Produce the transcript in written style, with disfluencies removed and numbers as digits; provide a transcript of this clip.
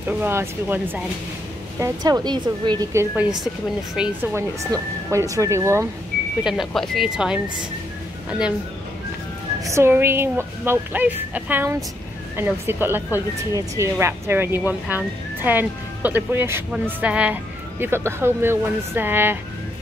Raspberry ones then. They tell what, these are really good when you stick them in the freezer when it's really warm. We've done that quite a few times. And then Soreen malt loaf, £1. And obviously you've got like all your tortilla wrap there and your £1.10. Got the brioche ones there. You've got the wholemeal ones there.